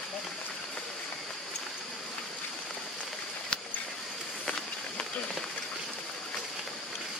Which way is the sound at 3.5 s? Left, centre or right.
Centre.